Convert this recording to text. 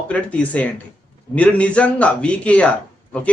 Copyright తీసేయండి. మీరు నిజంగా VKR, okay.